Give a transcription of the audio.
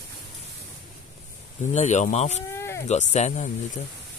Don't let your mouth got sand on little.